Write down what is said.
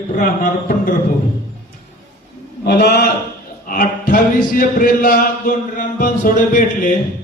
राहणार पंढरपूर. मला 28 एप्रिलला धोंडीराम बनसोडे भेटले.